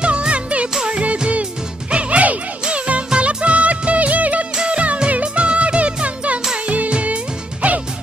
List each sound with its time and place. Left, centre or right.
0.0 s music: right